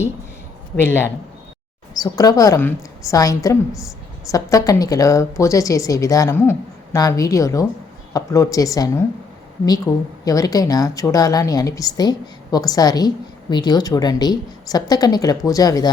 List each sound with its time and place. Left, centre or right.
0.8 s speech: centre